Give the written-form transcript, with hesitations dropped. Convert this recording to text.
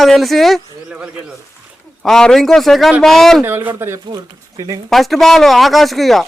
తెలిసి. Rinku second ball, first ball ఆకాష్కి. ఇక.